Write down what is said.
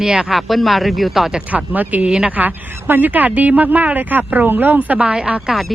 เนี่ยค่ะเปิ้ลมารีวิวต่อจากช็อตเมื่อกี้นะคะ บรรยากาศดีมากๆเลยค่ะ โปร่งโล่งสบายอากาศ